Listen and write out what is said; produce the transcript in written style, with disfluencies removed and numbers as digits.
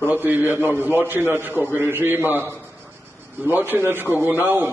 Protiv jednog zločinačkog režima, zločinačkog u naumu.